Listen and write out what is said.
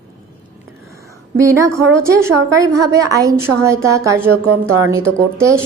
বিনা খরচে সরকারিভাবে আইন সহায়তা কার্যক্রম ত্বরান্বিত করতে।